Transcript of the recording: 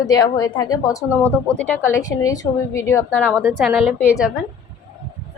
দেওয়া হয়ে থাকে। পছন্দ মতো প্রতিটা কালেকশনেরই ছবি ভিডিও আপনারা আমাদের চ্যানেলে পেয়ে যাবেন।